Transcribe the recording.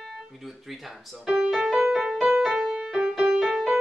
You do it 3 times, so.